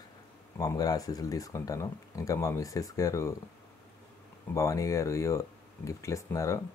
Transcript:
మా అమ్మగారు ఆశీస్సులు తీసుకుంటాను. ఇంకా మా మిస్సెస్ గారు భవానీ గారు అయ్యో గిఫ్ట్లు ఇస్తున్నారు.